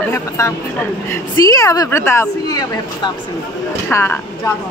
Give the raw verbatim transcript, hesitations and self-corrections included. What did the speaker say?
अभय प्रताप की सी है अभय प्रताप। सी अभय प्रताप सिंह। हाँ।